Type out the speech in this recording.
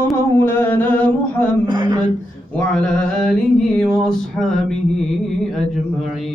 ومولانا محمد وعلى آله وأصحابه أجمعين.